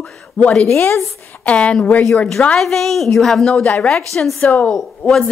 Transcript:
what it is and where you're driving. You have no direction. So what's